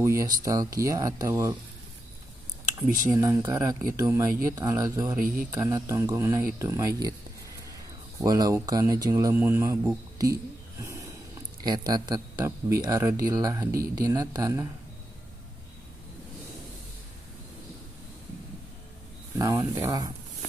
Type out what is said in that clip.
Yastalqiya atawa bisi nangkarak itu mayit ala zuhrihi kana tonggongna itu mayit. Walau kana jeung lamun mah bukti eta tetep bi ardil lahdi dina tanah naon teh lah.